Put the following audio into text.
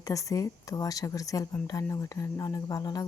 তো আশা করছি অ্যালবামটা অনেক ভালো লাগবে।